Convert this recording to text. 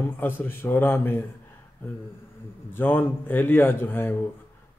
असर शोरा में जौन एलिया जो हैं वो।